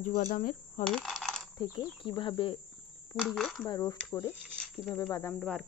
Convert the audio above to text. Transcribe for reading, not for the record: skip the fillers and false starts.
কাজু বাদামের ফল থেকে কিভাবে পুড়িয়ে বা রোস্ট করে কিভাবে বাদাম বার।